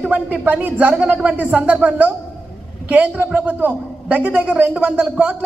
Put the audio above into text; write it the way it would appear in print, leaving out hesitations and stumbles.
ఎటువంటి పని జరగనటువంటి సందర్భంలో కేంద్ర ప్రభుత్వం దగ్గర దగ్గర 200 కోట్ల.